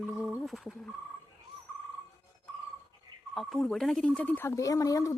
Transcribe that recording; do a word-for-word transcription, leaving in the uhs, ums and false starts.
বলবো, অপূর্ব। এটা নাকি তিন চার দিন থাকবে, এর মানে এরকম।